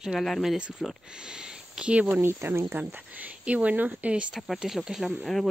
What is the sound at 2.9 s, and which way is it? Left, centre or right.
Speech, right.